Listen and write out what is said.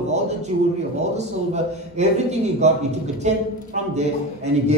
Of all the jewelry, of all the silver, everything he got, he took a tenth from there and he gave.